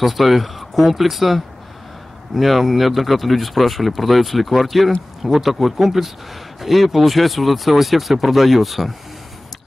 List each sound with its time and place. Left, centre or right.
0.0 s speech: centre